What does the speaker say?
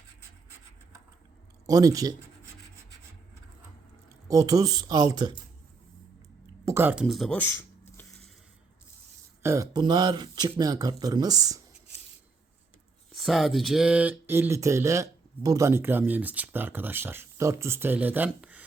12, 36. Bu kartımız da boş. Evet, bunlar çıkmayan kartlarımız. Sadece 50 TL buradan ikramiyemiz çıktı arkadaşlar. 400 TL'den.